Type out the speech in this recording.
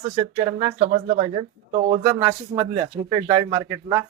असं शेतकऱ्यांना समजलं पाहिजे. तर ओझर नाशिक मधल्या फ्रुटेक्स डाळिंब मार्केटला.